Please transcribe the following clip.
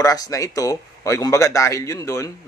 Oras na ito, okay, kumbaga dahil yun dun,